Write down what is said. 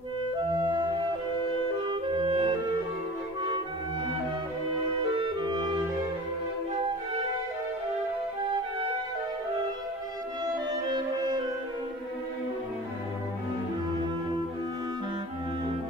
(no speech)